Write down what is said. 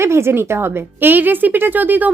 ভেজে নিতে হবে। এই রেসিপিটা যদি